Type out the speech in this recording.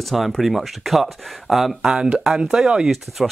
Time pretty much to cut, and they are used to thrust.